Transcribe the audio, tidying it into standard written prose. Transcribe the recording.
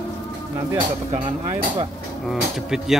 Nanti ada tegangan air, Pak. Debitnya.